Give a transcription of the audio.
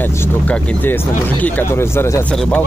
Что как интересно, мужики, которые заразятся рыбалкой.